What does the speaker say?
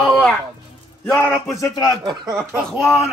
يا رب سترك اخوان.